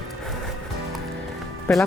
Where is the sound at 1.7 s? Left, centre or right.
Centre.